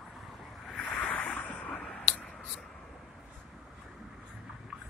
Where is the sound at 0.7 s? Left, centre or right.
Left.